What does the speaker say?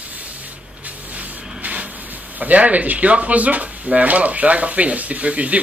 A nyelvét is kilakkozzuk, mert manapság a fényes cipők is divat.